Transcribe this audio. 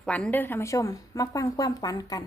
ฝันเด้อท่านผู้ชม มาฟังความฝันกัน